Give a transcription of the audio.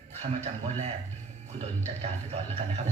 ค่ามัดจำงวดแรก คุณดนจัดการไปก่อนแล้วกันนะครับ